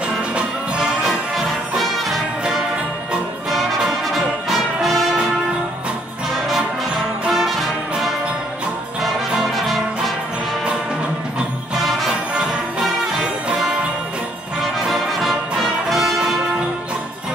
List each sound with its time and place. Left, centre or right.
0.3 s music: centre
1.8 s music: centre
3.4 s brass instrument: centre
7.2 s music: centre
9.0 s brass instrument: centre
11.7 s music: centre
12.1 s music: centre
14.8 s brass instrument: centre